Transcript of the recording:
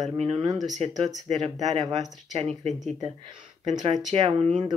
Minunându-se toți de răbdarea voastră cea neclintită. Pentru aceea, unindu